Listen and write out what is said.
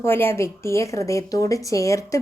പോലെ ആ വ്യക്തിയെ ഹൃദയത്തോട് ചേർത്ത്.